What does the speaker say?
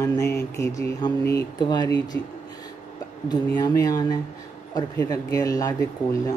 है कि जी हमने एक बारी जी दुनिया में आना है और फिर अग्गे अल्लाह दे कोल।